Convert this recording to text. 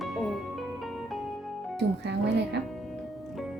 โอ้ จุ่มค้างไว้เลยครับ